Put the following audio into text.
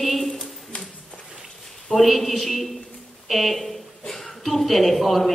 Politici e tutte le forme.